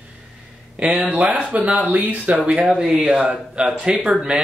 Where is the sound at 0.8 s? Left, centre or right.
Right.